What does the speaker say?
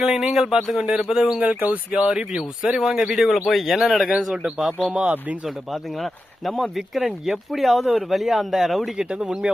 நீங்கள் பார்த்து கொண்டு இருப்பது உங்கள் கௌசிகா ரிவ்யூ. சரி வாங்க வீடியோக்குள்ள போய் என்ன நடக்குதுன்னு சொல்லிட்டு பார்ப்போமா அப்படின்னு சொல்லிட்டு பாத்தீங்கன்னா, நம்ம விக்ரன் எப்படியாவது ஒரு வழியா அந்த ரவுடி கிட்ட இருந்து உண்மையை